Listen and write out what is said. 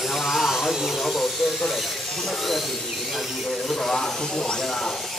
友啊，可以攞部車出嚟，出呢個電池片啊，預備呢部啊，出出埋㗎啦。